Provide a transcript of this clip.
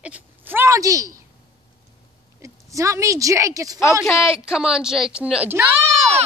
It's Froggy! It's not me, Jake. It's Froggy. Okay, come on, Jake. No. No!